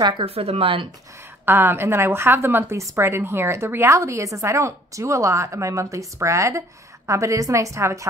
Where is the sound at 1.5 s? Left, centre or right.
Right.